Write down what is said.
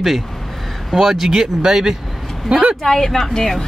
Baby, what'd you get me, baby? Not Diet Mountain Dew.